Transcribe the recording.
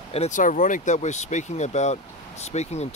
And it's ironic that we're speaking about speaking in